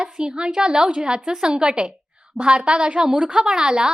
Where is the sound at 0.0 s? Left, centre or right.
Right.